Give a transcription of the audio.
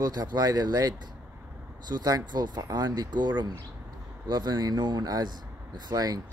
To apply the lead. So thankful for Andy Goram, lovingly known as the Flying